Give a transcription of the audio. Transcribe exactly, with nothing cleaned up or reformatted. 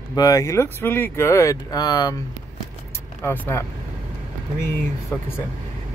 But he looks really good. Um, oh snap. Let me focus in.